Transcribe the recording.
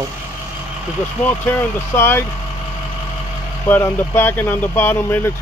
There's a small tear on the side, but on the back and on the bottom it looks